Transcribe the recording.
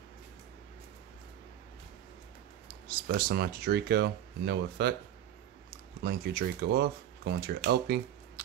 Special summon your Draco, no effect. Link your Draco off, go into your Elpy.